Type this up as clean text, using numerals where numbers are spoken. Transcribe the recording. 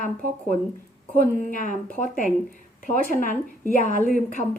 ามเพราะขน คนงามเพราะแต่ง เพราะฉะนั้นอย่าลืมคำ